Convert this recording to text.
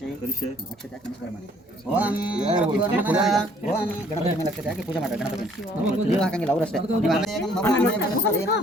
ಅಕ್ಷತೆ ಹಾಕಿ ನಮಸ್ಕಾರ ಮಾಡಿ. ಓಂ ಓಂ ಗಣಪತಿ ಮೇಲೆ ಅಕ್ಷತೆ ಹಾಕಿ ಪೂಜೆ ಮಾಡ್ತಾರೆ. ಗಣಪತಿ ನೀವು ಹಾಕಂಗಿಲ್ಲ, ಅವರಷ್ಟೇ. ನೀವು.